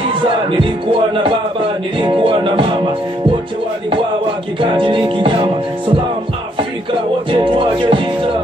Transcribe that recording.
Nilikuwa na baba, nilikuwa na mama, wote waliuawa kikatili kinyama. Salam Afrika, wote tuache vita.